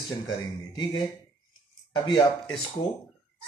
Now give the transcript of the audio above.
करेंगे, ठीक है। अभी आप इसको।